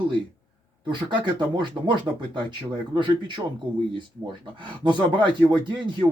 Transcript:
Потому что как это можно? Можно пытать человека, даже печенку выесть можно. Но забрать его деньги.